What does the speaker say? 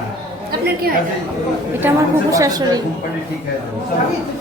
আপনার কি হয়? এটা আমার ফুফু শাশুড়ি।